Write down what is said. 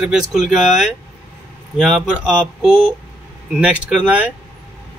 Interface खुल के आया है। यहाँ पर आपको नेक्स्ट करना है।